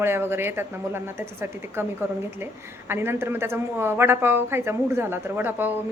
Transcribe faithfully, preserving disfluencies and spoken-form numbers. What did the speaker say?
वगैरे येतात ना मुलांना, त्याच्यासाठी ते कमी करून घेतले. आणि नंतर मग त्याचा मु- वडापाव खायचा मूड झाला, तर वडापाव मी.